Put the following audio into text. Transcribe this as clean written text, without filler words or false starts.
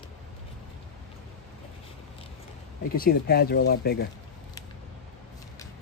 You can see the pads are a lot bigger.